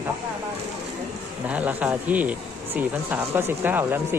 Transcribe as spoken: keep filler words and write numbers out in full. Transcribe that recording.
ครับ นะฮะราคาที่ สี่พันสามร้อยเก้าสิบเก้า แรม สี่